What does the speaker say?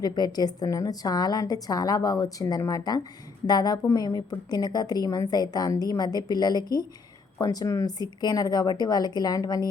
Prepare చేస్తున్నాను. చాలా అంటే చాలా బాగా వచ్చిందనమాట. దాదాపు మేము ఇప్పుడు తినక 3 మంత్స్ అవుతుంది. ఈ మధ్య పిల్లలకి కొంచెం సిక్ అయినారు కాబట్టి వాళ్ళకి ఇలాంటివన్నీ.